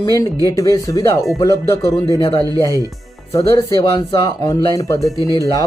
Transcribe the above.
Payment gateway सुविधा उपलब्ध करून देण्यात आलेली आहे. सदर सेवांचा ऑनलाईन पद्धतीने लाभ.